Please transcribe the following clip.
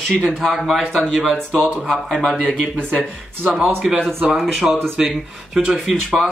Verschiedenen Tagen war ich dann jeweils dort und habe einmal die Ergebnisse zusammen ausgewertet, zusammen angeschaut. Deswegen, ich wünsche euch viel Spaß.